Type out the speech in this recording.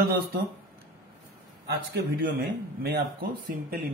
दोस्तों, आज के वीडियो में मैं आपको सिंपल।